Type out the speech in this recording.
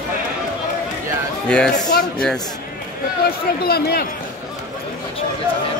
Yes. Prepara o estrangulamento.